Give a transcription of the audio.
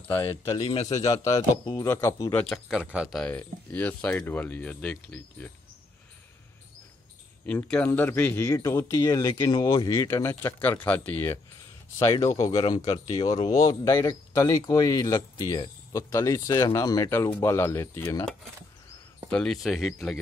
है तली में से जाता है तो पूरा का पूरा चक्कर खाता है। ये साइड वाली है, देख लीजिए। इनके अंदर भी हीट होती है, लेकिन वो हीट है ना चक्कर खाती है, साइडों को गर्म करती है और वो डायरेक्ट तली को ही लगती है। तो तली से है ना मेटल उबाला लेती है ना, तली से हीट लगे।